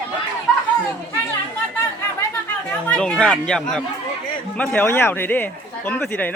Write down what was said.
โรงทานยำครับ มาแถวยาวเท่เด้ ผมก็สิได้